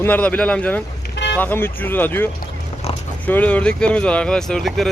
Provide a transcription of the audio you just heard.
Bunlar da Bilal amcanın takım 300 lira diyor. Şöyle ördeklerimiz var arkadaşlar. Ördeklere